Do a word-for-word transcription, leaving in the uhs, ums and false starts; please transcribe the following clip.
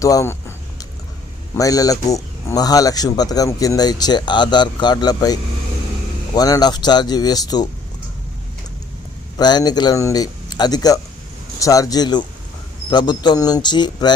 ప్రభుత్వం మహిళలకు మహాలక్ష్మి పథకం కింద ఇచ్చే Aadhaar కార్డులపై one and half charge వేస్తూ ప్రయాణికుల నుండి అధిక ఛార్జీలు ప్రభుత్వం నుంచి.